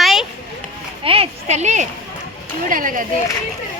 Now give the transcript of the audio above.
ఏ తల్లి చూడు అలాగది.